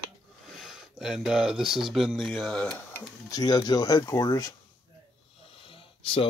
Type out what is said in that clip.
And this has been the G.I. Joe headquarters. So.